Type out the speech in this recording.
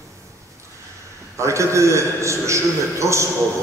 Ale kiedy słyszymy to słowo,